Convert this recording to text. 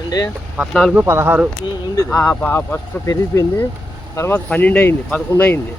14, 16 ఉండేది. ఫస్ట్ పెరిగిపోయింది, తర్వాత 12 అయింది, 11 అయింది.